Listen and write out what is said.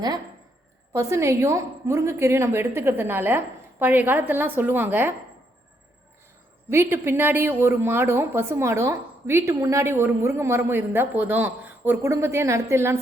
பசு நெய்யும் முருங்கைக்கீரையும் நம்ம எடுத்துக்கிறதுனால பழைய காலத்திலலாம் சொல்லுவாங்க, வீட்டு பின்னாடி ஒரு மாடும் பசு மாடும் வீட்டு முன்னாடி ஒரு முருங்கை மரமும் இருந்தால் போதும், ஒரு குடும்பத்தையே நடத்திடலான்னு.